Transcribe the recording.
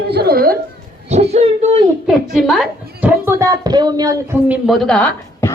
기술은 기술도 있겠지만 전부 다 배우면 국민 모두가 다.